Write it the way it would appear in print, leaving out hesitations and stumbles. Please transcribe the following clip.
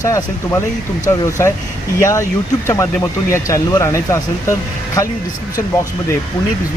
असेल, तुम्हालाही तुमचा व्यवसाय या यूट्यूबच्या माध्यमातून या चॅनलवर आणायचा असेल तर खाली डिस्क्रिप्शन बॉक्समध्ये पुणे बिझनेस.